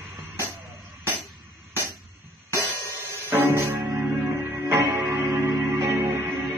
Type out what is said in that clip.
(no speech)